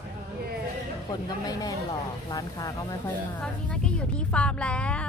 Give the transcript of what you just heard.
คนก็ไม่แน่นหรอก ร้านค้าก็ไม่ค่อยมา ตอนนี้นะก็อยู่ที่ฟาร์มแล้ว